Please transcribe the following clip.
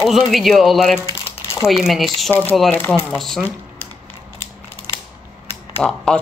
Uzun video olarak koyayım en iyisi. Short olarak olmasın.